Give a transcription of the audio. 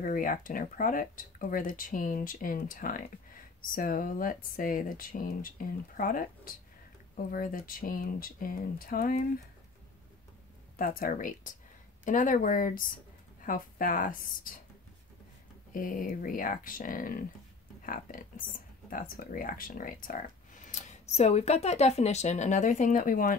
A reactant or product over the change in time. So let's say the change in product over the change in time, that's our rate. In other words, how fast a reaction happens. That's what reaction rates are. So we've got that definition. Another thing that we want